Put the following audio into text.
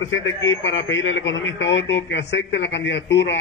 Presente aquí para pedirle al economista Otto que acepte la candidatura.